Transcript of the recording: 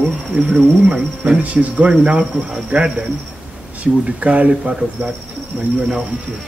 Every woman, when she's going now to her garden, she would carry part of that manure now which is.